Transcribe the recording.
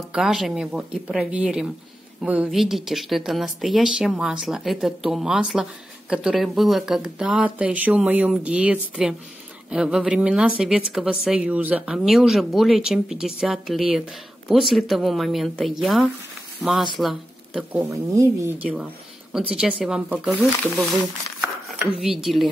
Покажем его и проверим. Вы увидите, что это настоящее масло. Это то масло, которое было когда-то еще в моем детстве, во времена Советского Союза. А мне уже более чем 50 лет. После того момента я масла такого не видела. Вот сейчас я вам покажу, чтобы вы увидели.